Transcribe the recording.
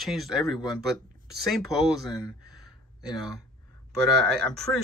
Changed everyone, but same pose and, you know, but I'm pretty